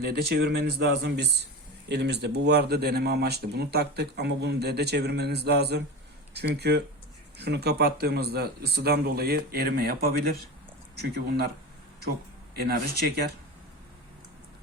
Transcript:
LED'e çevirmeniz lazım. Biz elimizde bu vardı. Deneme amaçlı bunu taktık ama bunu LED'e çevirmeniz lazım. Çünkü şunu kapattığımızda ısıdan dolayı erime yapabilir. Çünkü bunlar çok enerji çeker.